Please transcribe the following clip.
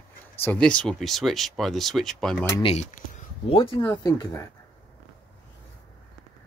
So this will be switched by the switch by my knee. Why didn't I think of that?